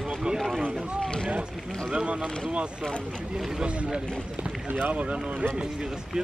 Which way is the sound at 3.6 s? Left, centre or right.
Right.